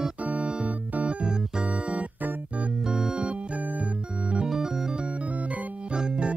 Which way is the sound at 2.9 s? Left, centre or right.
Centre.